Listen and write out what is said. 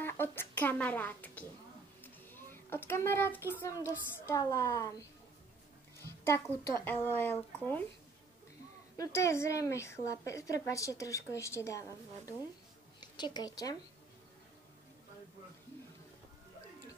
Od kamarátky. Od kamarátky som dostala takúto LOL-ku. No to je zrejme chlapec. Prepáčte, trošku ešte dáva vodu. Čakajte.